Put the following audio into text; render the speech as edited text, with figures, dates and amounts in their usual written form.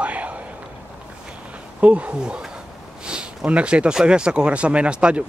Huhhuh. Onneksi ei tuossa yhdessä kohdassa meinas.